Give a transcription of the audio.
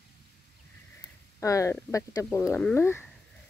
আর বাকিটা বললাম না।